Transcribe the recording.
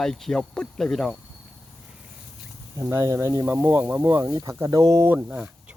เขียวปึ๊ดเลยพี่น้อง เห็นไหมเห็นไหมนี่มะม่วงมะม่วงนี่ผักกระโดนอ่ะ